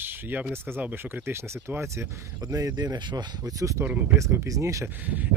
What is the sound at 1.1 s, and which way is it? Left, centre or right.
Speech, right.